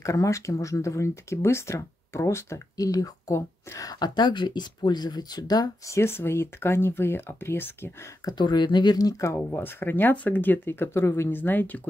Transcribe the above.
Кармашки можно довольно-таки быстро, просто и легко. А также использовать сюда все свои тканевые обрезки, которые наверняка у вас хранятся где-то и которые вы не знаете, куда.